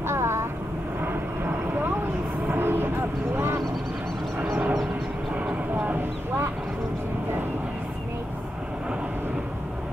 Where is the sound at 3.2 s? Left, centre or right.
Right.